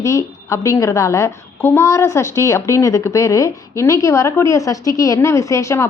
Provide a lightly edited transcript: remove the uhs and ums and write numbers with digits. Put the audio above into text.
அப்படிங்கிறதால குமார சஷ்டி அப்படின்னு இதுக்கு பேர். இன்னைக்கு வரக்கூடிய சஷ்டிக்கு என்ன விசேஷம்?